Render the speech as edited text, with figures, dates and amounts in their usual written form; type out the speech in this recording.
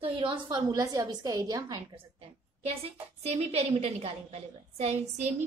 तो Heron's formula से अब इसका एरिया हम फाइंड कर सकते हैं। कैसे? सेमी पेरीमीटर निकालेंगे पहले। सेमी।